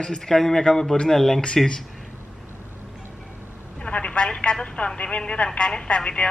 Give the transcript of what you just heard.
Ουσιαστικά είναι μια κάμερα που μπορείς να ελέγξεις. Θα τη βάλεις κάτω στον DVD όταν κάνεις τα βίντεο.